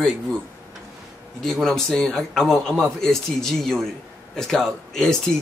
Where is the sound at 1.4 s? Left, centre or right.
Centre.